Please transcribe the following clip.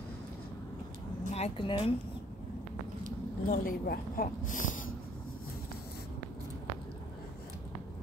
Magnum lolly wrapper.